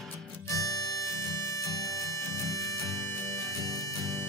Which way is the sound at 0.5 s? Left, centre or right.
Left.